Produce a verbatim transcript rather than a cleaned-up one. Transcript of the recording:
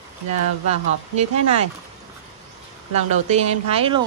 Và hộp như thế này. Lần đầu tiên em thấy luôn.